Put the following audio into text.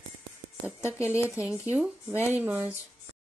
तब तक के लिए thank you very much.